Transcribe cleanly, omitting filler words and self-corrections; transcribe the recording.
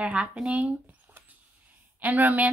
Happening. And